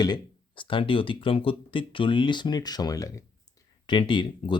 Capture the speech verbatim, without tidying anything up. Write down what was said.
গেলে স্থানটি অতিক্রম করতে চল্লিশ মিনিট সময় লাগে। ট্রেনটির।